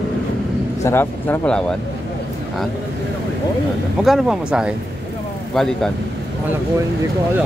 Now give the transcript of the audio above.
Sarap? Sarap Palawan? Ha? Magkano pa masahe? Balikan. Alam ko, hindi ko alam.